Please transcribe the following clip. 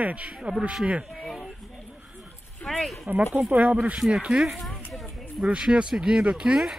Gente, a bruxinha. Vamos acompanhar a bruxinha aqui. Bruxinha seguindo aqui.